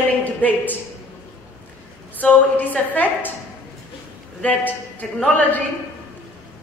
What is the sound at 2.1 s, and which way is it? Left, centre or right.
A woman's voice, left.